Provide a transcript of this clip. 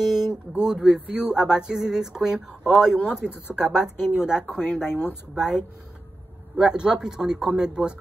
Good review about using this cream, or you want me to talk about any other cream that you want to buy, drop it on the comment box.